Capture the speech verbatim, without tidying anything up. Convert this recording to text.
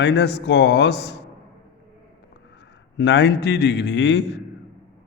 Minus cos ninety degree.